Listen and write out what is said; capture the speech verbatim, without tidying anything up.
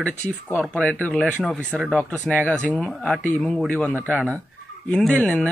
Chief corporate relation officer doctor Sneha സിംഗും ആ ടീമും കൂടി വന്നിട്ടാണ് ഇന്ത്യയിൽ നിന്ന്.